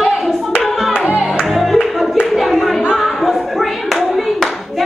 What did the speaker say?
To swim on. But we forget that my mom was praying for me.